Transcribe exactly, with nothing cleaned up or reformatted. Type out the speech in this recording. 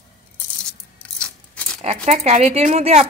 একটা ক্যারেটের মধ্যে।